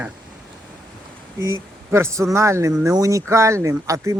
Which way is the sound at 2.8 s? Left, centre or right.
Right.